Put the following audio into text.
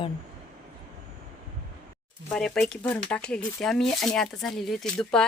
बऱ्यापैकी भरून टाकलेली होती आम्ही आणि आता झालेली होती दुपार.